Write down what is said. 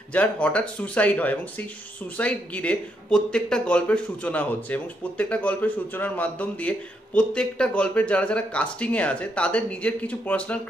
যার হঠাৎ সুসাইড হয় এবং সেই সুসাইড ঘিরে প্রত্যেকটা গল্পের সূচনা হচ্ছে এবং প্রত্যেকটা গল্পের সূচনার মাধ্যম দিয়ে প্রত্যেকটা গল্পের যারা যারা কাস্টিংয়ে আছে তাদের নিজের কিছু পার্সোনাল।